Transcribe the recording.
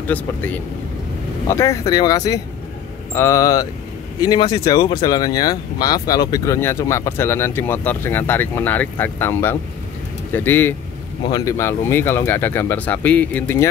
Seperti ini. Oke, terima kasih. Ini masih jauh perjalanannya. Maaf kalau backgroundnya cuma perjalanan di motor dengan tarik menarik, tarik tambang. Jadi mohon dimaklumi kalau nggak ada gambar sapi. Intinya.